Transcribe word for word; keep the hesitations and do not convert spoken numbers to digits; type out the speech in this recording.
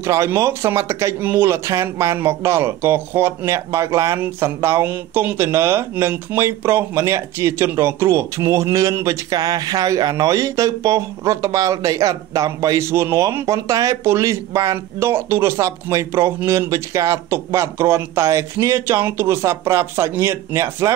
ក្រោយមកសមត្ថកិច្ចមូលដ្ឋានបានមកដល់ ក៏ឃាត់អ្នកបើកឡានសណ្ដោងកុងតឺន័រនិងក្មេងប្រុសម្នាក់ជាជនរងគ្រោះឈ្មោះនឿនវិច្ឆកាហៅអាណុយទៅប៉ុស្តិ៍រដ្ឋបាលដីឥដ្ឋដើម្បីសួរនាំ ប៉ុន្តែប៉ូលីសបានដកទូរស័ព្ទក្មេងប្រុសនឿនវិច្ឆកាទុកបាត់ គ្រាន់តែគ្នាចង់ទូរស័ព្ទប្រាប់សាច់ញាតិអ្នកស្លាប់។